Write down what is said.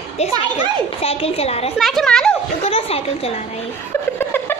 देख साइकिल चला रहा है। मैं चला लूं? रुको ना, साइकिल चला रहा है।